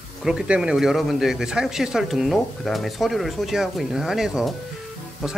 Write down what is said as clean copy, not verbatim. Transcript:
그렇기 때문에 우리 여러분들 그 사육시설 등록, 그 다음에 서류를 소지하고 있는 한에서.